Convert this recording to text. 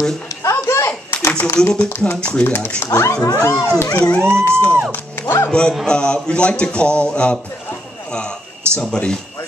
Oh, good. It's a little bit country, actually, for the Rolling Stones. But we'd like to call up somebody.